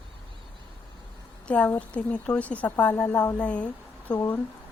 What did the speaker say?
त्यावरती मी तुळशीचा पाला लावला आहे चोळून.